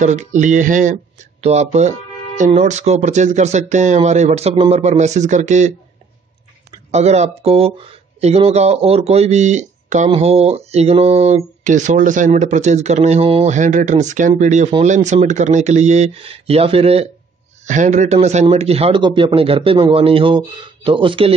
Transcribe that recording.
कर लिए हैं। तो आप इन नोट्स को परचेज कर सकते हैं हमारे व्हाट्सएप नंबर पर मैसेज करके। अगर आपको इग्नू का और कोई भी काम हो, इग्नू के sold assignment purchase करने हो, hand written scan PDF online submit करने के लिए, या फिर hand written assignment की हार्ड कॉपी अपने घर पे मंगवानी हो, तो उसके लिए।